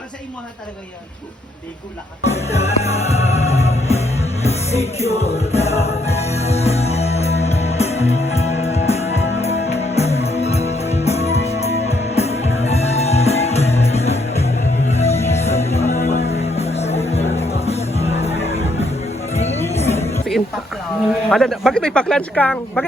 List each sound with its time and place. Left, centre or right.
2.2 s music: left
20.1 s a sound: centre
21.2 s speech: centre